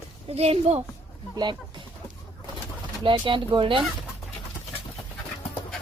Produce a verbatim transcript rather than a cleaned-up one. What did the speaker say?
Rainbow. Black black and golden.